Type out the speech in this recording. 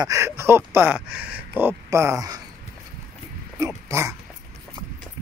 הופה, הופה, הופה.